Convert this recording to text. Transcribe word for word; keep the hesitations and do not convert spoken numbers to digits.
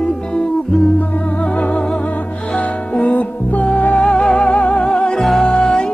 Gugma ug.